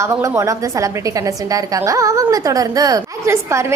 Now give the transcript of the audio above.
அவங்களும் one of the celebrity கண்டஸ்டண்டா இருக்காங்க. அவங்கள தொடர்ந்து ஆக்ட்ரஸ்.